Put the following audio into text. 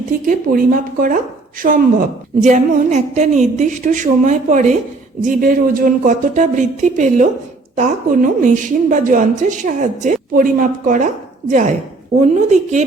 বৃদ্ধিকে পরিমাপ করা সম্ভব। যেমন একটা নির্দিষ্ট সময় পরে জীবের ওজন কতটা বৃদ্ধি পেল তা কোনো মেশিন বা যন্ত্রের সাহায্যে পরিমাপ করা যায়। অন্যদিকে